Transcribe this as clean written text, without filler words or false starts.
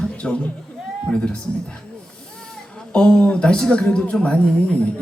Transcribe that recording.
좀 보내드렸습니다. 날씨가 그래도 좀 많이.